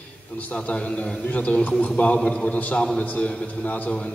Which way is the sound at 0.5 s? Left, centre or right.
Left.